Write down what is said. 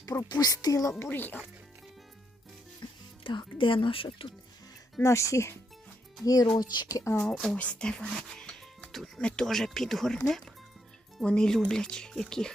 Пропустила бур'ян. Так, де наша тут наші гірочки? А ось де вони. Тут ми теж підгорнемо. Вони люблять, яких.